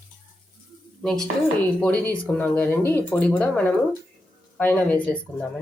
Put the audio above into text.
Next ఈ పొడి తీసుకున్నాం కదండి, ఈ పొడి కూడా మనము పైన వేసేసుకుందామండి.